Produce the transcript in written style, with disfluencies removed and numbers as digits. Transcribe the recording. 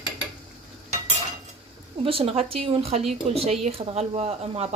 وباش نغطي ونخليه كل شيء ياخذ غلوه مع.